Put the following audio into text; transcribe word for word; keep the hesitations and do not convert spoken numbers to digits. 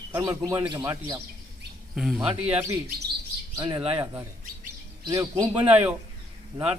કરમણ કુમારને કે માટી આપો. માટી આપી અને લાયા ઘરે, એટલે કુંભ બનાવ્યો. ના.